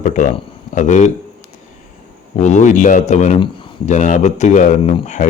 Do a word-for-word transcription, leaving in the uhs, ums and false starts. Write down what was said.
പെട്ടതാണ്. അത് വുളു ഇല്ലാത്തവനും ജനാബത്തുകാരനും.